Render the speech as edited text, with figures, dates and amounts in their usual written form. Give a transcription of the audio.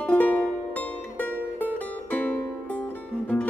(no speech)